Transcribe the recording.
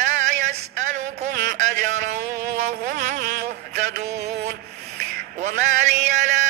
يسألكم أجرا وهم مهتدون. وما لي لا.